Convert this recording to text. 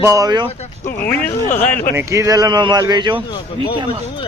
ભાવ આવ્યો અને કી દલાલમાં માલ વેચ્યો?